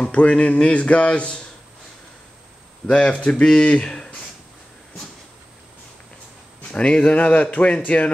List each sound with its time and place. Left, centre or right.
0.0 s speech: left
2.9 s speech: centre
6.7 s speech: left